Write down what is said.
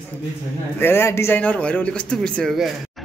यहाँ डिजाइनर भएर उसले कस्तो बिर्स्यो क्या।